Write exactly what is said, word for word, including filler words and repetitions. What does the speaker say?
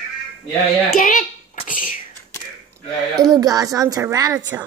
Yeah, yeah. Get it? Yeah, yeah. Hello guys, I'm Tyranitar.